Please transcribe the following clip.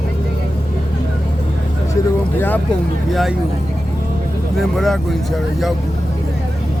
ရွှေတိဂုံဘုရားပုံလူဘုရားကြီးကိုသင်္ဘောရကိုရင်ဆရာတော်ရောက်ပြီ။